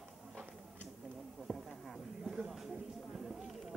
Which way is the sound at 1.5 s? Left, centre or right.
Centre.